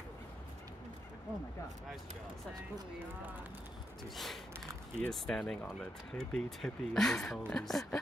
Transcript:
Oh my god. Nice job. Such a cool. Dude, he is standing on the tippy tippy of his toes.